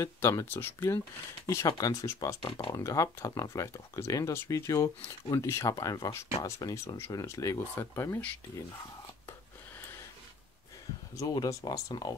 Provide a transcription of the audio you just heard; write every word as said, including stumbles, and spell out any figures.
Damit zu spielen. Ich habe ganz viel Spaß beim Bauen gehabt, hat man vielleicht auch gesehen, das Video. Und ich habe einfach Spaß, wenn ich so ein schönes Lego-Set bei mir stehen habe. So, das war's dann auch.